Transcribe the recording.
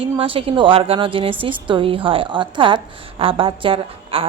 3 মাসে কিন্তু অর্গানোজেনেসিস তৈরি হয়, অর্থাৎ বাচ্চার।